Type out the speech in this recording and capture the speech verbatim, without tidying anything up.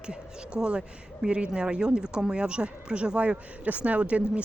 Школи, мій рідний район, в якому я вже проживаю, Рясне один.